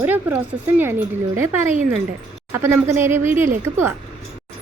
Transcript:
ഓരോ പ്രോസസ്സും ഞാൻ ഇതിലൂടെ പറയുന്നുണ്ട്. അപ്പോൾ നമുക്ക് നേരെ വീഡിയോയിലേക്ക് പോവാം.